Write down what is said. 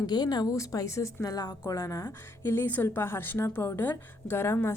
ಹಾಗೆ ನಾವು ಸ್ಪೈಸಸ್ನೆಲ್ಲ ಹಾಕ್ಕೊಳ್ಳೋಣ. ಇಲ್ಲಿ ಸ್ವಲ್ಪ ಅರಿಶಿನ ಪೌಡರ್, ಗರಂ.